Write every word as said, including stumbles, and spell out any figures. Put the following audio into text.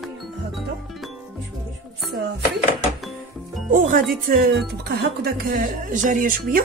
هكذا صافي، وغادي تبقى هكذاك جارية شوية.